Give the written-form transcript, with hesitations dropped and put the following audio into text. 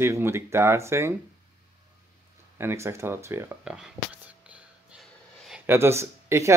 7 moet ik daar zijn. En ik zeg dat het weer. Ja, wacht. Ja, dus ik ga.